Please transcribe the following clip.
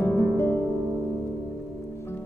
(no speech)